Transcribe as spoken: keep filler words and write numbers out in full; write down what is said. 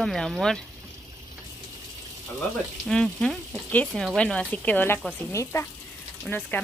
Mi amor. I love it. Uh-huh, riquísimo. Bueno, así quedó la cocinita. Unos cambios.